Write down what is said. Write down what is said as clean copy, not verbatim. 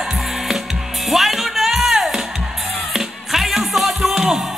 วัยรุ่นเอ้ย ใครยังโสดอยู่